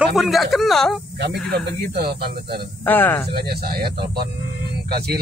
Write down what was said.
Walaupun nggak kenal. Kami juga begitu, Pak Luther. Istilahnya saya telepon kasih.